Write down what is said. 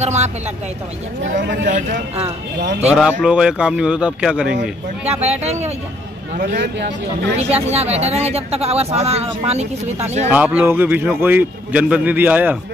अगर वहाँ पे लग गए तो भैया। हाँ। अगर आप लोगों का ये काम नहीं होता तो आप क्या करेंगे? क्या बैठेंगे भैया, यहाँ बैठे रहेंगे जब तक अगर सामान पानी की सुविधा नहीं है। आप लोगों के बीच में कोई जनप्रतिनिधि आया?